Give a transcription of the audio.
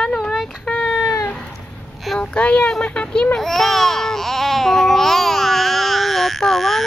หนูเลยค่ะ หนูก็อยากมาหาพี่เหมือนกัน โอ้ยต่อว่า